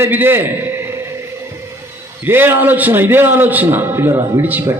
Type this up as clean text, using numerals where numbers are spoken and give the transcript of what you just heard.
ఇదే ఆలోచన, ఇదే ఆలోచన. పిల్లరా, విడిచిపెట్ట.